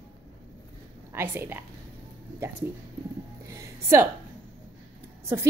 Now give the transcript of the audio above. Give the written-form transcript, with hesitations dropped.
I say that. That's me. So, Sophia.